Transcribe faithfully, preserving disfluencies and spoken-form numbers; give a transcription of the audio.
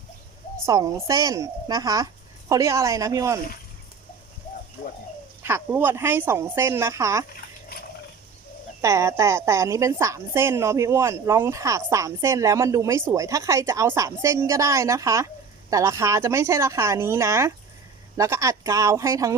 สองเส้นนะคะเขาเรียกอะไรนะพี่อ้วน ลวดเนี่ย ถักลวดให้สองเส้นนะคะ แต่แต่แต่อันนี้เป็นสามเส้นเนาะพี่อ้วนลองถักสามเส้นแล้วมันดูไม่สวย ถ้าใครจะเอาสามเส้นก็ได้นะคะ แต่ราคาจะไม่ใช่ราคานี้นะ แล้วก็อัดกาวให้ทั้ง